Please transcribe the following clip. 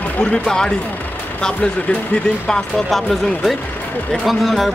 पूर्वी पहाडी ताप्लेजुङ फिदिङ 5 तह ताप्लेजुङ हुँदै कञ्चनजङ्घाको।